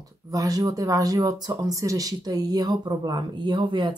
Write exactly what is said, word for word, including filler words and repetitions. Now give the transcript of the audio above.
Váš život je váš život, co on si řeší, to je jeho problém, jeho věc.